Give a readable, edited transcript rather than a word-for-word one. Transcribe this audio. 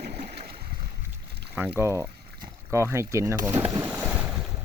มันก็ให้กินนะผม